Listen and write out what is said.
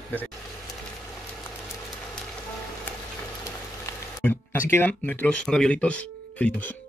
Bueno, así quedan nuestros raviolitos fritos.